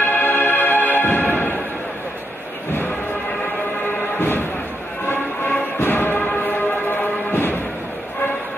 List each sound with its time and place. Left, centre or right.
0.0 s music: left
4.2 s thump: left
5.0 s music: left